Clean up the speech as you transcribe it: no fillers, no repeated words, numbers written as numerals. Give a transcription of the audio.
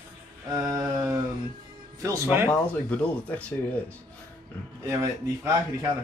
Veel swag. Nogmaals, ik bedoel het echt serieus. Ja, maar die vragen die gaan nog.